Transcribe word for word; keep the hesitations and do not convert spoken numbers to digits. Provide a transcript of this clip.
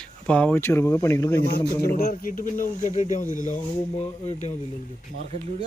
അപ്പോൾ ആ വക ചെറുവക പണികൾ കഴിഞ്ഞിട്ട് നമുക്ക് അങ്ങോട്ട് ഇറക്കിയിട്ട് പിന്നെ ഉൾക്കെട്ട് കിട്ടിയാൽ മതിയല്ലോ. ലോങ് പോകുമ്പോൾ കിട്ടിയാൽ മതിയല്ലോ ഉൾക്കെട്ട്. മാർക്കറ്റിലൂടെ.